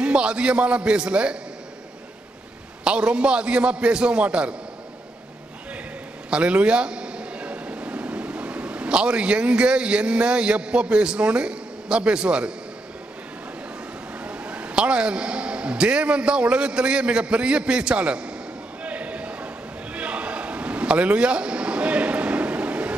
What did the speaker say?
ரொம்ப அதிகமாலாம் பேசல, அவர் ரொம்ப அதிகமாக பேசவும் மாட்டார். அல்லேலூயா. அவர் எங்க என்ன எப்போ பேசணும்னு தான் பேசுவார். ஆனா தேவன் தான் உலகத்திலேயே மிகப்பெரிய பேச்சாளர். அல்லேலூயா.